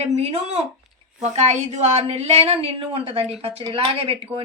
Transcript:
Minimum ఒక 5-6 నెలలైనా నిన్ను ఉంటుందండి ఈ పచ్చడి. ఇలాగే పెట్టుకొని.